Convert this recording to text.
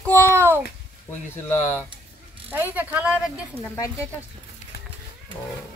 কও। কই গেছিলা? এই যে খালার বাড়ি গেছিলাম, বাড়ি যাইতাছি। ও।